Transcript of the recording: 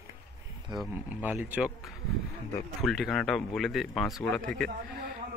তো বালিচক, তো ফুল ঠিকানাটা বলে দিই, বাঁশগোড়া থেকে।